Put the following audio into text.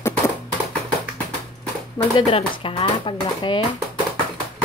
Magda-drums ka paglaki?